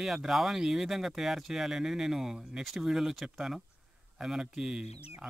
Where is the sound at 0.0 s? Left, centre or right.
Centre.